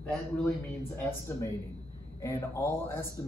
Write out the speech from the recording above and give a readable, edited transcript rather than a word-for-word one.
That really means estimating, and all